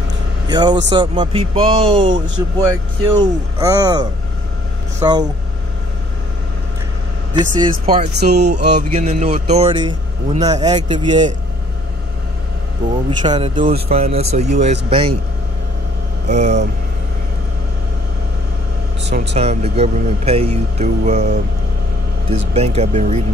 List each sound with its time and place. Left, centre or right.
0.5 s a man's voice: centre
7.3 s a man's voice: centre
7.7 s speech: right
9.0 s a man's voice: right
12.8 s a man's voice: centre
13.7 s speech: right
16.3 s speech: right
19.0 s speech: right
19.3 s speech: right
22.5 s speech: right